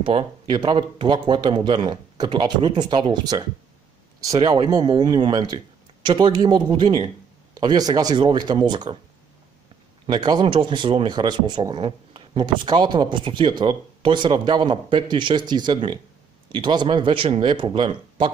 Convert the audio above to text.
И да правят това, което е модерно, като абсолютно стадо овце. Сериала има малумни моменти, че той ги има от години, а вие сега си изровихте мозъка. Не казвам, че 8 сезон ми харесва особено, но по скалата на простотията той се равнява на 5, 6 и 7. И това за мен вече не е проблем. Пак.